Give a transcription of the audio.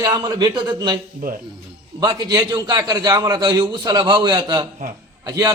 आम्हाला भेटतच नाही. बाकीचे ह्याच्याहून काय करायचं आम्हाला? आता हे उसाला भाव आहे आता. हे.